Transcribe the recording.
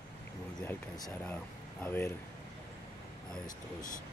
No nos deja alcanzar a ver a estos.